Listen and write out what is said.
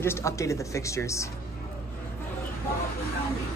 Just updated the fixtures.